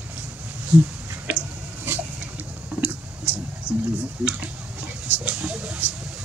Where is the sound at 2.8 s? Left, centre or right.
Right.